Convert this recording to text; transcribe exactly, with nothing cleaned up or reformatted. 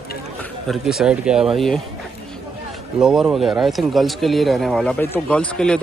इधर की साइड क्या है भाई, ये लोअर वगैरह I think girls के लिए रहने वाला भाई। तो गर्ल्स के लिए।